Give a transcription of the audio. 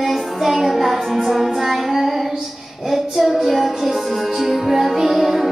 I sang about in songs I heard. It took your kisses to reveal.